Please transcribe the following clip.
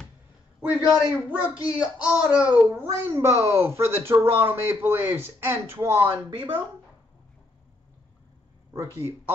We've got a rookie auto rainbow for the Toronto Maple Leafs, Antoine Bibeau. Rookie